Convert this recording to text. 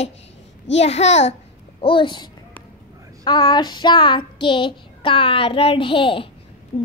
यह उस आशा के कारण है।